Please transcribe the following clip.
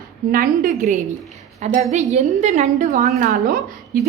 நண்டு கிரேவி. அதாவது எந்த நண்டு வாங்கினாலும் இது.